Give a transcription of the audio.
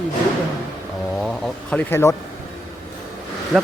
อ๋อเขาเรียกใช้รถ แล้ว